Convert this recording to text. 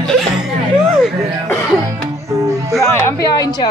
Right, I'm behind you.